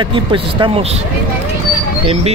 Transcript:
Aquí pues estamos en vivo.